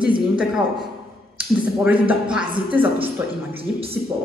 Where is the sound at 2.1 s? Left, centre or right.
Centre.